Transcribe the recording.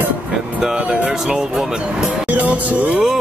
And there's an old woman. Ooh.